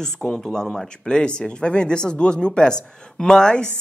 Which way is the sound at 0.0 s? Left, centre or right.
Centre.